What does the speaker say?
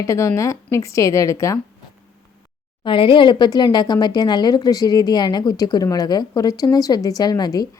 ഇതൊന്ന് മിക്സ് ചെയ്തെടുക്കാം. വളരെ എളുപ്പത്തിൽ ഉണ്ടാക്കാൻ പറ്റിയ നല്ലൊരു കൃഷി രീതിയാണ് കുറ്റിക്കുരുമുളക്. കുറച്ചൊന്ന് ശ്രദ്ധിച്ചാൽ മതി.